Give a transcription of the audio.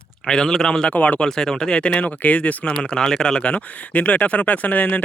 500 గ్రాముల దాకా వాడుకోవాల్సి అయితే ఉంటుంది. అయితే నేను ఒక కేజీ తీసుకున్నాను మనకు 4 ఎకరాలకు గాను. దీంట్లో ఎటాఫెన్ప్రాక్స్ అనేది ఏంటంటే